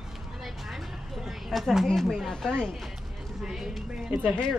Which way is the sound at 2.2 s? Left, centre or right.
Centre.